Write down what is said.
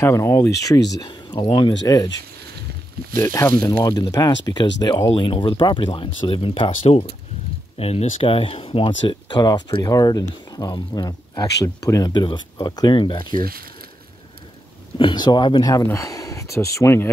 Having all these trees along this edge that haven't been logged in the past because they all lean over the property line, so they've been passed over. And this guy wants it cut off pretty hard, and we're gonna actually put in a bit of a clearing back here. So I've been having to swing.